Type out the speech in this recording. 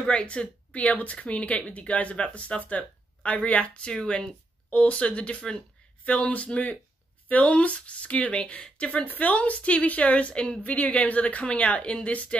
Great to be able to communicate with you guys about the stuff that I react to, and also the different films, different films, TV shows, and video games that are coming out in this day.